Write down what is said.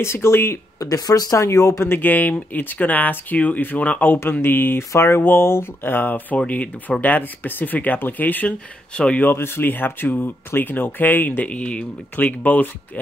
Basically, the first time you open the game, it's gonna ask you if you want to open the firewall for that specific application. So you obviously have to click on OK, click both.